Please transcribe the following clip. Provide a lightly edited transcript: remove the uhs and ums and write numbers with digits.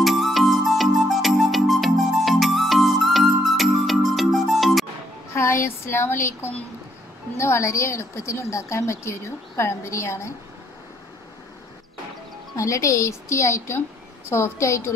Hi, അസ്സലാമു അലൈക്കും. ഇന്ന് വളരെ എളുപ്പത്തിൽ ഉണ്ടാക്കാൻ പറ്റിയൊരു പഴംപൊരിയാണ്. നല്ല ടേസ്റ്റി ആയിട്ടും സോഫ്റ്റ് ആയിട്ടുള്ള.